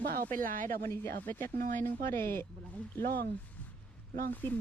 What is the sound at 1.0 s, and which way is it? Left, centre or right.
Speech, left.